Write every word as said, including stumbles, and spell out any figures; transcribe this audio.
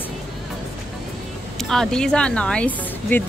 Ah, these are nice with